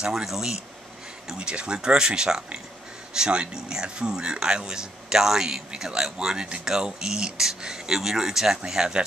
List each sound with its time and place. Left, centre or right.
0.0 s speech: centre
1.3 s speech: centre